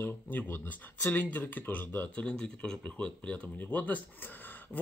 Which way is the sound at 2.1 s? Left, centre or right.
Centre.